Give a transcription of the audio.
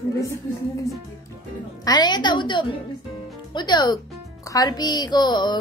होइन, यता उ त्यो खर्पीको।